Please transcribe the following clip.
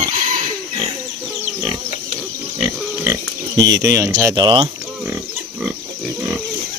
Gì tôi nhận sai đó.